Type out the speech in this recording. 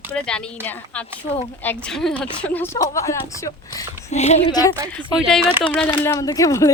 করে জানি না, 800 একজনের 800 না সবার 800। ওইটাই বা তোমরা জানলে আমাদেরকে বলে।